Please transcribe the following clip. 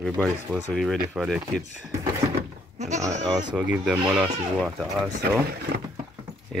Everybody's supposed to be ready for their kids. And I also give them molasses water also.